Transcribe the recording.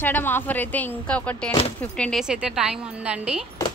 ఆషాఢం offer అయితే ఇంకా ఒక 10-15 డేస్ అయితే టైం ఉందండి.